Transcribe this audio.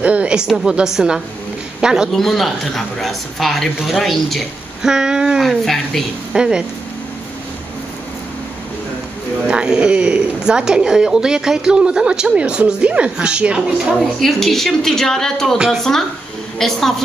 Esnaf odasına. Yani Oğlumun adına burası. Fahri Bora İnce. Ha, Ayfer değil. Evet. Yani zaten odaya kayıtlı olmadan açamıyorsunuz değil mi iş yerini? Tabii tabii. İlk işim ticaret odasına esnaf.